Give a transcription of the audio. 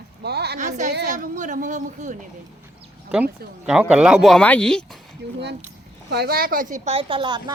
บ่อันนั้น เอาใส่ เด้ แซ่บลงมือเอามือเมื่อคืนนี่เด้ ก็เอากับเราบ่เอามาอีก อยู่เฮือนข่อยว่าข่อยสิไปตลาด